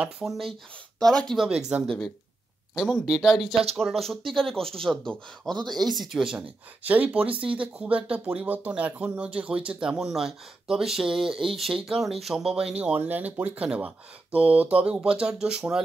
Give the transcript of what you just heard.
Smartphone নেই, তারা কীভাবে এক্সাম দেবে? এবং ডেটা রিচার্জ করাটা সত্যিকারের কষ্টসাধ্য, অন্তত এই সিচুয়েশানে। সেই পরিস্থিতিতে খুব একটা পরিবর্তন এখনও যে হয়েছে তেমন নয়, তবে সেই কারণেই সম্ভব হয়নি অনলাইনে পরীক্ষা নেওয়া। তো তবে উপাচার্য সোনালী।